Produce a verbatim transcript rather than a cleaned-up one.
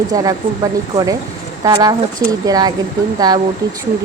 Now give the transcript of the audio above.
যারা কুরবানি করে তারা হচ্ছে ঈদের আগের দিন দা, বটি, ছুরি।